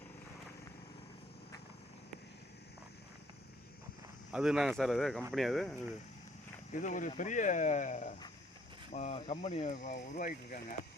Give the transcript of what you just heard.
அது என்னங்க சார் அது கம்பெனி? அது இது ஒரு பெரிய கம்பெனி உருவாக்கிட்டு இருக்காங்க.